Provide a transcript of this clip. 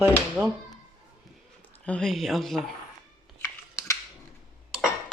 Koyalım. Ay Allah.